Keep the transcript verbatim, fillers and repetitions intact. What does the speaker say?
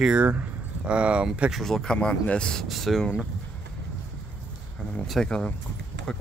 Here, um, pictures will come on this soon. And then we'll take a quick